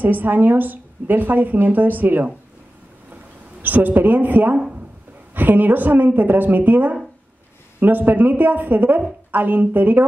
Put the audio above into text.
6 años del fallecimiento de Silo. Su experiencia, generosamente transmitida, nos permite acceder al interior.